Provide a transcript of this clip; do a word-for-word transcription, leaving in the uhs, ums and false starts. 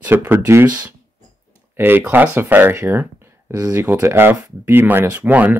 to produce a classifier here. This is equal to f b minus one.